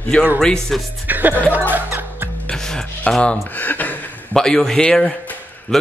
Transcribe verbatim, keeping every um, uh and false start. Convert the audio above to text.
You're racist. Um, but your hair.